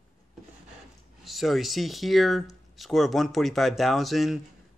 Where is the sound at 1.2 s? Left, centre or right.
Centre.